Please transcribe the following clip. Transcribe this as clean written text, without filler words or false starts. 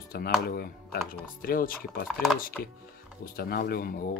Устанавливаем также вот стрелочки по стрелочке, устанавливаем его.